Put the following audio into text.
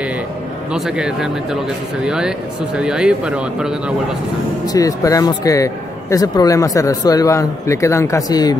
No sé qué es realmente lo que sucedió ahí, pero espero que no lo vuelva a suceder. Sí, esperemos que ese problema se resuelva. Le quedan casi